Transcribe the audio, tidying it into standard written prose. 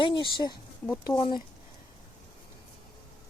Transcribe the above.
Зеленіше бутони.